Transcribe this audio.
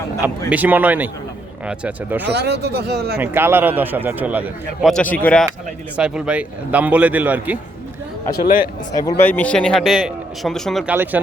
বেশি মনে হয় নাই। আচ্ছা আচ্ছা দর্শক, হ্যাঁ, কালারও 10,000 চলে যায়। 85 করে সাইফুল ভাই দাম বলে দিল আর কি। আসলে সাইফুল ভাই মিশানি হাটে সুন্দর সুন্দর কালেকশন।